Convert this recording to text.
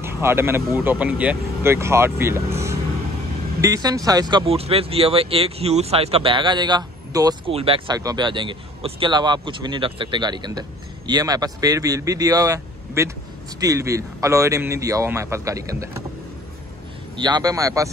Hard है, मैंने boot open किया है तो एक हार्ड फील है। डिसेंट साइज़ का बूट स्पेस दिया हुआ है, एक ह्यूज साइज़ का बैग आ जाएगा, दो स्कूल बैग साइडों पे आ जाएंगे, उसके अलावा आप कुछ भी नहीं रख सकते गाड़ी के अंदर। ये हमारे पास स्पेयर व्हील भी दिया हुआ है with steel wheel, alloy rim नहीं दिया हुआ हमारे पास गाड़ी के अंदर। यहाँ पे हमारे पास।